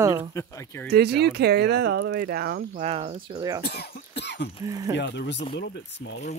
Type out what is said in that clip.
I carried it Did you down. carry that all the way down? Wow, that's really awesome. Yeah, there was a little bit smaller